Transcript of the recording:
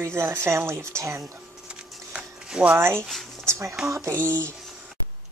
Than a family of 10. Why? It's my hobby.